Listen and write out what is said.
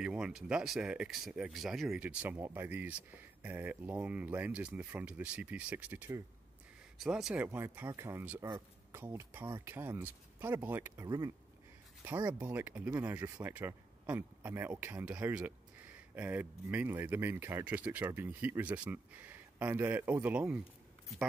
You want, and that's exaggerated somewhat by these long lenses in the front of the CP62. So that's why PARCANs are called PARCANs, parabolic aluminized reflector and a metal can to house it. Mainly, the main characteristics are being heat resistant, and the long